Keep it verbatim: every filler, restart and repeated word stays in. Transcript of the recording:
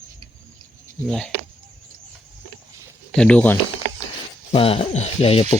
อะไร เดี๋ยวดูก่อน ว่าเราจะปลูก